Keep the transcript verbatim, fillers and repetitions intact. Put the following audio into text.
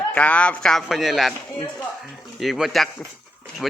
ครับครับพ่อใหญ่หลัด อีกบ่จัก บ่